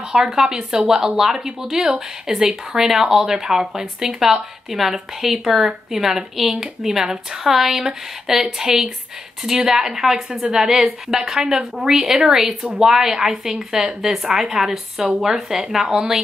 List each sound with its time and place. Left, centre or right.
0.1 s speech: centre